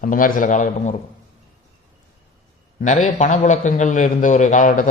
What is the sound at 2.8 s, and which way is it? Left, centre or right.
A man's voice, left.